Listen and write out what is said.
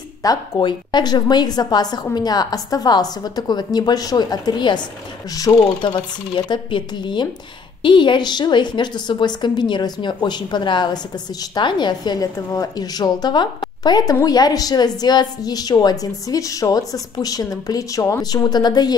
такой. Также в моих запасах у меня оставался вот такой вот небольшой отрез желтого цвета петли. И я решила их между собой скомбинировать. Мне очень понравилось это сочетание фиолетового и желтого. Поэтому я решила сделать еще один свитшот со спущенным плечом. Почему-то надоели.